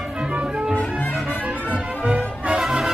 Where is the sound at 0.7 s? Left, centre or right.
Left.